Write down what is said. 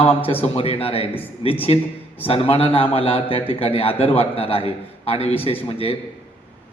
आमच्या समोर येणार आहे. निश्चित सन्मानानं आम्हाला त्या ठिकाणी आदर वाटणार आहे. आणि विशेष म्हणजे.